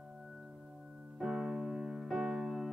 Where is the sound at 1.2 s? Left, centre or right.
Centre.